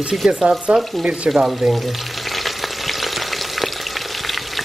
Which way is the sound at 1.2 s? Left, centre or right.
Centre.